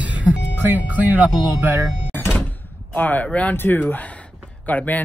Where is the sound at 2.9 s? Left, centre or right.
Left.